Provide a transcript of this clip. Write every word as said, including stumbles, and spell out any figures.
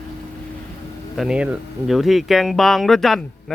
ตอนนี้อยู่ที่แกงบางระจันนะ